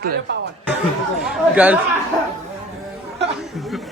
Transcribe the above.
Guys.